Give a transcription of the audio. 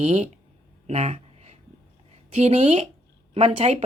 นะ ทีนี้มันใช้